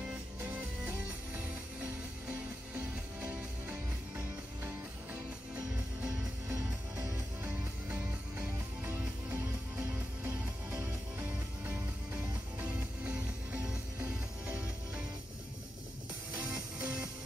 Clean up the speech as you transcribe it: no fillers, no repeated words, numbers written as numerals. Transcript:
(no speech)